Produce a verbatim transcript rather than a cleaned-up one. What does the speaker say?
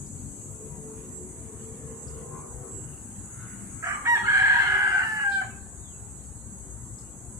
(no speech)